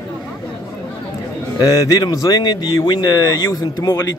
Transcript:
D ilemẓi i d-yiwin yiwet n tmuɣli d